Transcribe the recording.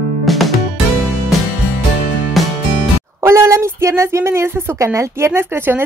Hola, hola mis tiernas, bienvenidas a su canal Tiernas Creaciones.